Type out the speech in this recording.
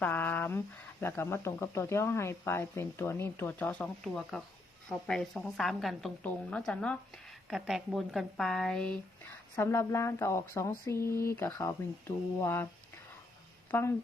23 แล้วก็มาตรงกับตัวที่เราให้ไปเป็นตัวนี้ตัวจอ2ตัวก็เข้าไป23กันตรงๆเนาะจ้ะเนาะกระแตกบนกันไป สำหรับล่างก็ออก24ก็เข้าเป็นตัว ฟัง